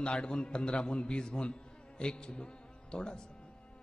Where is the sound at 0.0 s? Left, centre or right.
Left.